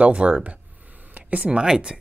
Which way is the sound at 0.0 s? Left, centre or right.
Right.